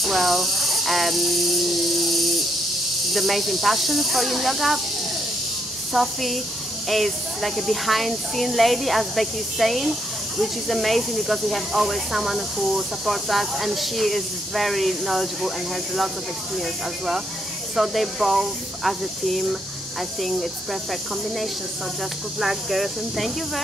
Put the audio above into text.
Well, the amazing passion for Yin Yoga. Sophie is like a behind scene lady, as Becky is saying, which is amazing because we have always someone who supports us, and she is very knowledgeable and has lots of experience as well. So they both, as a team, I think it's perfect combination. So just good luck, girls, and thank you very